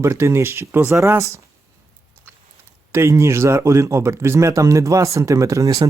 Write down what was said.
Оберти нижчі, то зараз той ніж за один оберт візьме там не 2 см, не сантиметр.